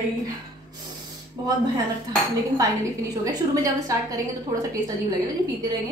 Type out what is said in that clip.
बहुत भयानक था, लेकिन फाइनली फिनिश हो गया। शुरू में जब स्टार्ट करेंगे तो थोड़ा सा टेस्ट अजीब लगेगा, लेकिन पीते रहेंगे।